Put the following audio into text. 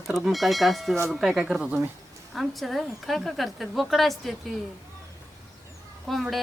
तर मग काय काय असतं अजून, काय काय करता तुम्ही? आमच्या काय काय करतात, बोकडा असते ती, कोंबड्या.